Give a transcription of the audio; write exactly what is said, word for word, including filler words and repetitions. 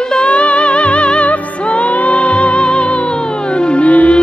Laughs on me.